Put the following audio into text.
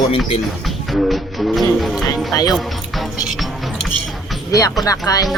Mintil. Kain tayo. Hindi ako nakain.